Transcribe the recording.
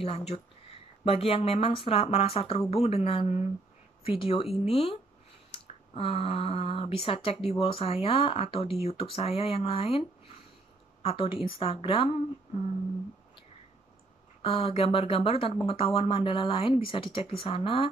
Lanjut. Bagi yang memang merasa terhubung dengan video ini, bisa cek di wall saya atau di YouTube saya yang lain, atau di Instagram. Gambar-gambar dan pengetahuan mandala lain bisa dicek di sana.